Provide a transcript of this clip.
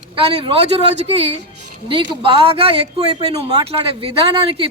కానీ రోజు రోజుకి నీకు బాగా ఎక్కువైపోయి నువ్వు మాట్లాడే విధానానికి.